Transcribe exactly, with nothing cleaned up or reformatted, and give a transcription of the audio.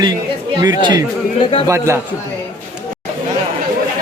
मिरची बदला.